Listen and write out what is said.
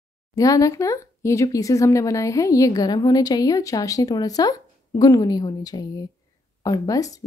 ध्यान रखना ये जो पीसेस हमने बनाए हैं ये गर्म होने चाहिए और चाशनी थोड़ा सा गुनगुनी होनी चाहिए। और बस।